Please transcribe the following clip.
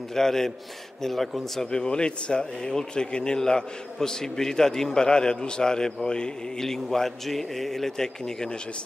Entrare nella consapevolezza e oltre che nella possibilità di imparare ad usare poi i linguaggi e le tecniche necessarie.